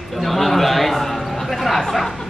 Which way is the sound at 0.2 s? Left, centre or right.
Centre.